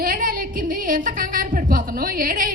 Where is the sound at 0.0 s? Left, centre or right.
Right.